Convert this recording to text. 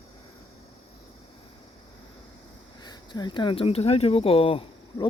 자, 일단은 좀 더 살펴보고.